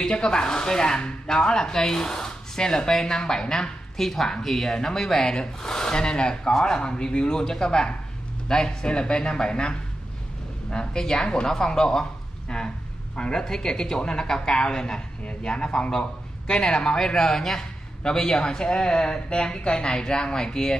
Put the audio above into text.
Cho các bạn một cây đàn, đó là cây CLP 575. Thi thoảng thì nó mới về được, cho nên là có là Hoàng review luôn cho các bạn. Đây, CLP 575. Đó, cái dáng của nó phong độ. Hoàng rất thích cái chỗ này nó cao cao lên này, thì dáng nó phong độ. Cây này là màu R nha. Rồi bây giờ Hoàng sẽ đem cái cây này ra ngoài kia.